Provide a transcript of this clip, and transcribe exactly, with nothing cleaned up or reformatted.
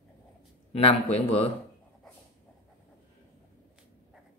Năm quyển vở.